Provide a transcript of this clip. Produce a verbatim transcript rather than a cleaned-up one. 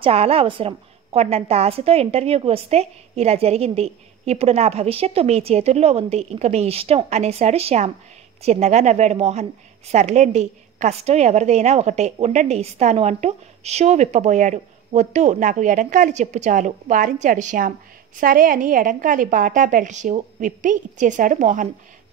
చాలా అవసరం. కొండంత ఆశతో ఇంటర్వ్యూకి వస్తే ఇలా జరిగింది. ఇప్పుడు నా భవిష్యత్తు మీ చేతుల్లో ఉంది, ఇంక మీ ఇష్టం అనేశాడు శ్యామ్. చిన్నగా నవ్వాడు మోహన్. సర్లేండి, కష్టం ఎవరిదైనా ఒకటే, ఉండండి ఇస్తాను అంటూ షూ విప్పబోయాడు. వద్దు, నాకు ఎడంకాలి చెప్పు చాలు వారించాడు శ్యామ్. సరే అని ఎడంకాలి Bata belt shoe విప్పి ఇచ్చేశాడు మోహన్.